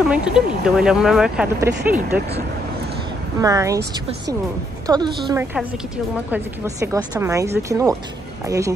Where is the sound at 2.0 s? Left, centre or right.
Right.